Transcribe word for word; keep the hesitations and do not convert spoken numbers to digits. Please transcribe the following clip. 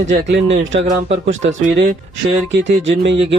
Jacqueline ने Instagram पर कुछ तस्वीरें शेयर की थी जिनमें ये गिफ्ट।